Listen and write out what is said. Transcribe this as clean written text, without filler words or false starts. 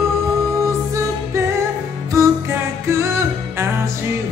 吸って深く味。